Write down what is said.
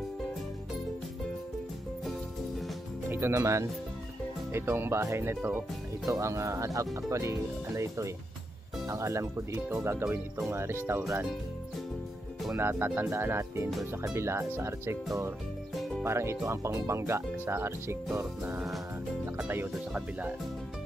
Ito naman, itong bahay na ito, ito ang actually ano ito eh. Ang alam ko dito, gagawin itong restaurant. Kung natatandaan natin doon sa kabila sa art sector, parang ito ang pangbangga sa art sector na nakatayo doon sa kabila.